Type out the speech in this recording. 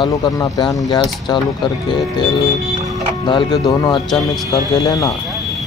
चालू करना, pan gas चालू करके तेल डाल के दोनों अच्छा मिक्स करके लेना।